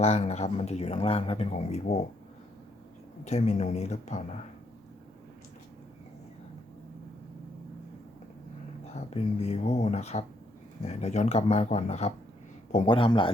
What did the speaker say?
ล่างนะครับ มันจะอยู่ล่างๆถ้าเป็นของ vivo ใช่เมนูนี้หรือเปล่านะ ถ้าเป็น vivo นะครับ เดี๋ยวย้อนกลับมาก่อนนะครับ ผมก็ทำหลาย